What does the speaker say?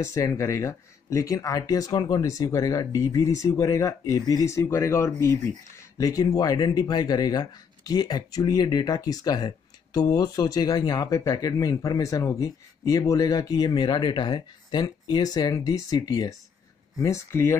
Send करेगा। लेकिन RTS कौन कौन रिसीव करेगा? डी भी रिसीव करेगा, ए भी रिसीव करेगा और बी भी। लेकिन वो आइडेंटिफाई करेगा कि एक्चुअली ये डेटा किसका है, तो वो सोचेगा यहाँ पे पैकेट में इंफॉर्मेशन होगी, ये बोलेगा कि ये मेरा डेटा है, then A send the CTS, means clear।